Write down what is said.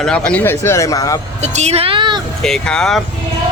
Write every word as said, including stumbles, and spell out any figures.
นะครับ อันนี้ใส่เสื้ออะไรมาครับ ตุ๊จีนฮะ โอเคครับ